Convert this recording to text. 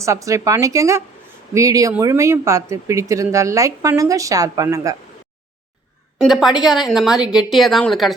Subscribe பண்ணிக்கோங்க. Video முழுமையும் பார்த்து பிடித்திருந்தால் லைக் பண்ணுங்கள், ஷேர் பண்ணுங்கள். இந்த படிகாரம் இந்த மாதிரி கெட்டியாக தான் உங்களுக்கு.